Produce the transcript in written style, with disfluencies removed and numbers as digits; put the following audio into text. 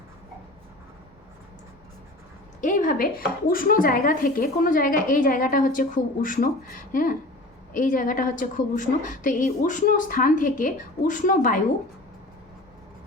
এইভাবে উষ্ণ জায়গা থেকে কোনো জায়গা, এই জায়গাটা হচ্ছে খুব উষ্ণ, হ্যাঁ, এই জায়গাটা হচ্ছে খুব উষ্ণ, তো এই উষ্ণ স্থান থেকে উষ্ণ বায়ু।